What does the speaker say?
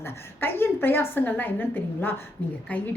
கையின் பிரயாசங்கள்லாம் என்னன்னு தெரியுங்களா? நீங்கள் கையிடு.